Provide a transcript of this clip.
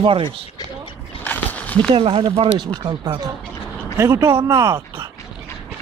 Varis. Miten lähelle varis uskaltaa? Ei kun tuo on naakka.